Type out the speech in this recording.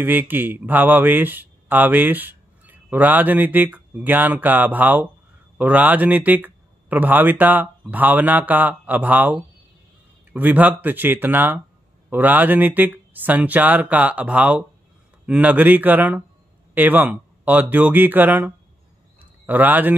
विवेकी भावावेश, आवेश, राजनीतिक ज्ञान का अभाव, राजनीतिक प्रभाविता भावना का अभाव, विभक्त चेतना, राजनीतिक संचार का अभाव, नगरीकरण एवं औद्योगिकरण, राजनीतिक।